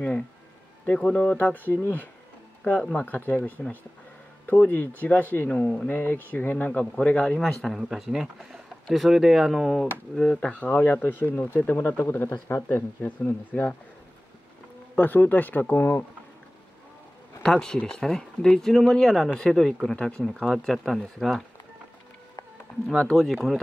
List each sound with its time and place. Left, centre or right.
0.9 s speech: left
5.5 s speech: centre
5.9 s speech: left
7.3 s speech: centre
7.9 s speech: centre
10.2 s speech: centre
10.6 s speech: left
13.2 s speech: left
15.0 s speech: left
17.4 s speech: centre
20.2 s speech: centre
23.1 s speech: centre